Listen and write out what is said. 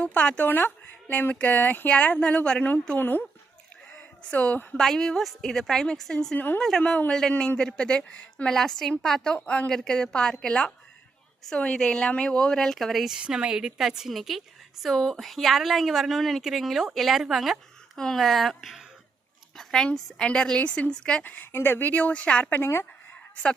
பார்த்தோன்னா நமக்கு யாராக இருந்தாலும் வரணும்னு தோணும். So by viewers, இது ப்ரைம் எக்ஸலன்ஸ் உங்கள் ரமா உங்களுடன் இணைந்திருப்பது. நம்ம லாஸ்ட் டைம் பார்த்தோம் அங்கே இருக்கிறது பார்க்கெல்லாம். ஸோ இது எல்லாமே ஓவரால் கவரேஜ் நம்ம எடுத்தாச்சு இன்றைக்கி. ஸோ யாரெல்லாம் இங்கே வரணும்னு நினைக்கிறீங்களோ எல்லோரும் வாங்க. உங்கள் ஃப்ரெண்ட்ஸ் அண்ட் ரிலேஷன்ஸ்க்கு இந்த வீடியோவை ஷேர் பண்ணுங்கள்.